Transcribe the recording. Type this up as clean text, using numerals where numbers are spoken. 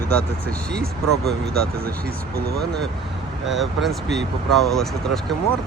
Віддати це 6, пробуємо віддати за 6,5. В принципі, і поправилася трошки морда.